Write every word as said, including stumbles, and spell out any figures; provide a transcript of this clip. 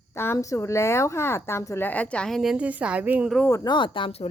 ตามสูตรแล้วค่ะ ตามสูตรแล้วแอดจะให้เน้นที่สายวิ่งรูดเนาะตามสูตร